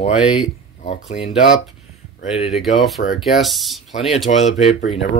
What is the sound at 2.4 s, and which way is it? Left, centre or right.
Speech, centre.